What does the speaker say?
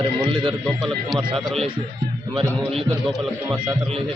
મુરલીધર ગોપાલ કુમાર છાત્રાલય છે. અમારી મુરલીધર ગોપાલ કુમાર છાત્રાલય છે.